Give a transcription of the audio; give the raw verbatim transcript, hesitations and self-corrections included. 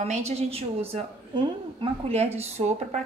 Normalmente a gente usa um, uma colher de sopa para